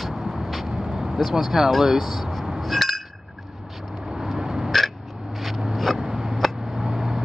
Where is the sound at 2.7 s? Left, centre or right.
Centre.